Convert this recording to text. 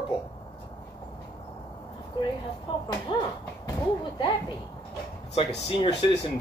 Half gray, half purple, huh? Who would that be? It's like a senior citizen.